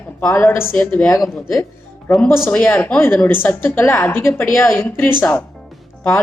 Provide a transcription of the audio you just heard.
பாலோடு சேர்ந்து வேகும் போது ரொம்ப சுவையாக இருக்கும். இதனுடைய சத்துக்களை அதிகப்படியாக இன்க்ரீஸ் ஆகும். பால்.